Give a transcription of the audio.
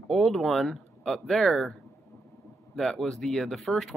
Old one up there, that was the first